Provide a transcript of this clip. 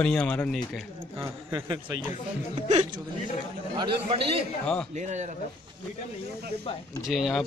ये हमारा नेक है। हाँ सही है। हाँ जी, यहाँ।